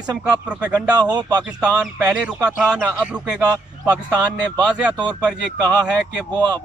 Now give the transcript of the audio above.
किस्म का प्रोपेगेंडा हो, पाकिस्तान पहले रुका था ना अब रुकेगा। पाकिस्तान ने वाज़ेह तौर पर ये कहा है कि वो।